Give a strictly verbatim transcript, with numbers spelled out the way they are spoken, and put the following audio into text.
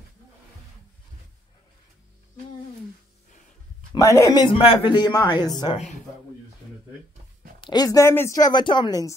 My name is Mervelee Myers, sir. About what you was gonna do. His name is Trevor Tomlins.